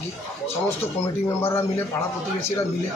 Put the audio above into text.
সমস্ত কমিটি মেম্বাররা মিলে, পাড়া প্রতিবেশীরা মিলে।